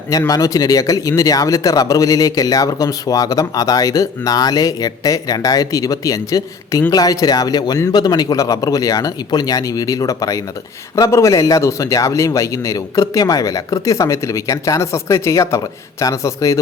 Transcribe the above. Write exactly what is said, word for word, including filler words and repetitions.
ഞാൻ മനോജ് നെടിയാക്കൽ. ഇന്ന് രാവിലത്തെ റബ്ബർ വിലയിലേക്ക് എല്ലാവർക്കും സ്വാഗതം. അതായത് നാല് എട്ട് രണ്ടായിരത്തി ഇരുപത്തി അഞ്ച് തിങ്കളാഴ്ച രാവിലെ ഒൻപത് മണിക്കുള്ള റബ്ബർ വിലയാണ് ഇപ്പോൾ ഞാൻ ഈ വീഡിയോയിലൂടെ പറയുന്നത്. റബ്ബർ വില എല്ലാ ദിവസവും രാവിലെയും വൈകുന്നേരവും കൃത്യമായ വില കൃത്യസമയത്ത് ലഭിക്കാൻ ചാനൽ സബ്സ്ക്രൈബ് ചെയ്യാത്തവർ ചാനൽ സബ്സ്ക്രൈബ് ചെയ്ത്.